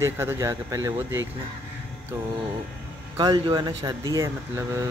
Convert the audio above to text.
देखा तो जाके पहले वो देख लें। तो कल जो है ना शादी है, मतलब।